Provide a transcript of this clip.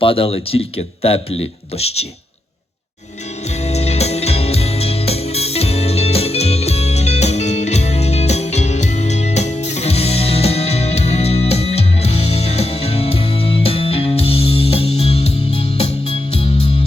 Падали тільки теплі дощі.